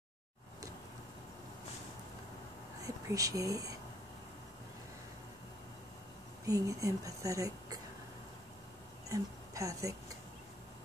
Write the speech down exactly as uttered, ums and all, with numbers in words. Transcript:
I appreciate being empathetic, empathic.